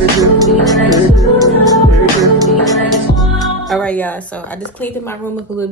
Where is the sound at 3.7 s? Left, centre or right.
Centre.